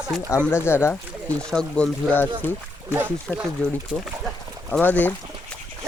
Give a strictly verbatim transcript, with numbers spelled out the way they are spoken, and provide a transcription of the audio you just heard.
আমরা যারা কৃষক বন্ধুরা আছি, কৃষির সাথে জড়িত, আমাদের।